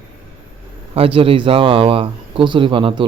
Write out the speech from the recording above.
আজ এই যাওয়া আওয়া কচুরি পানা।